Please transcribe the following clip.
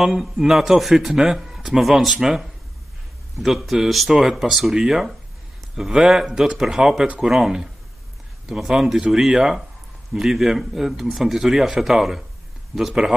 Në ato fitne të mëvonshme do të shtohet pasuria dhe do të përhapet Kurani. Domethënë dituria në lidhje, domethënë dituria fetare do të përhapet.